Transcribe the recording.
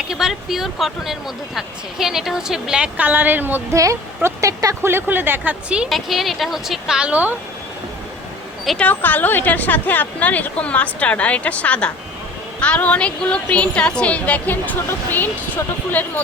একেবারে পিওর কটনের মধ্যে থাকছে। দেখেন এটা হচ্ছে ব্ল্যাক কালারের মধ্যে, প্রত্যেকটা খুলে খুলে দেখাচ্ছি। দেখেন এটা হচ্ছে কালো, এটাও কালো, এটার সাথে আপনার এরকম মাস্টার্ড, আর এটা সাদা। আরো অনেকগুলো প্রিন্ট আছে, দেখেন ছোট প্রিন্ট, ছোট ফুলের মধ্যে।